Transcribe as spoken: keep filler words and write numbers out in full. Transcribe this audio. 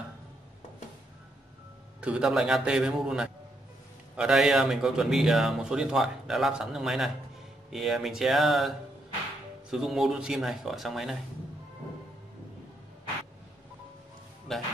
Thử tập lệnh a tê với module này. Ở đây mình có chuẩn bị một số điện thoại đã lắp sẵn trong máy này, thì mình sẽ sử dụng module sim này gọi sang máy này. Đây.